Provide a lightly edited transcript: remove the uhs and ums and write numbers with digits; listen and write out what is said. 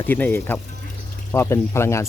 อาทิตย์นั่นเองครับ เพราะเป็นพลังงาน